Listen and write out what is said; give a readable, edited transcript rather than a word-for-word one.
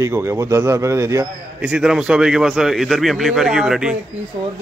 ठीक हो गया, वो 10,000 रुपये का दे दिया। इसी तरह मुस्तफ़ा भाई के पास इधर भी एम्पलीफायर की वैरायटी। एक पीस और।